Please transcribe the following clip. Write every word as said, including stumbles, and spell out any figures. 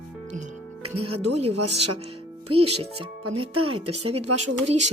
Ну, книга долі ваша пишеться, пам'ятайте, все від вашого рішення.